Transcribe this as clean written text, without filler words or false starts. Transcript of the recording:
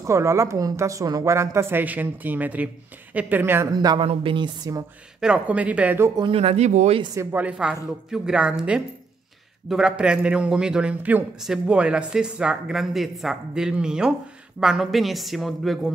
Scollo alla punta sono 46 centimetri e per me andavano benissimo. Però, come ripeto, ognuna di voi, se vuole farlo più grande, dovrà prendere un gomitolo in più. Se vuole la stessa grandezza del mio, vanno benissimo due gomitoli.